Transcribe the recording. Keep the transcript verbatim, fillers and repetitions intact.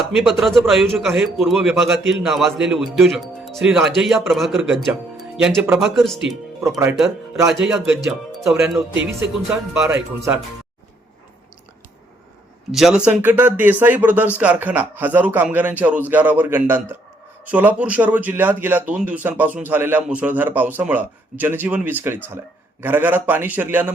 बातमीपत्राचं प्रायोजक आहे पूर्व विभागातील नावाजलेले उद्योजक श्री राजय्या प्रभाकर गज्जम यांचे प्रभाकर स्टील, प्रोप्रायटर राजय्या गज्जम, चौऱ्याण्णव तेवीस एकोणसाठ बारा एकोणसाठ. जलसंकटात देसाई ब्रदर्स कारखाना, हजारो कामगारांच्या रोजगारावर गंडांतर. सोलापूर शहर व जिल्ह्यात गेल्या दोन दिवसांपासून झालेल्या मुसळधार पावसामुळे जनजीवन विस्कळीत झालंय. घराघरात पाणी शिरल्यानं.